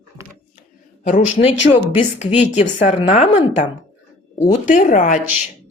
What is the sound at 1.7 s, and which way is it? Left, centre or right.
A woman's voice, left.